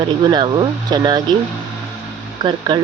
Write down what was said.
ನಾವು ಚೆನ್ನಾಗಿ.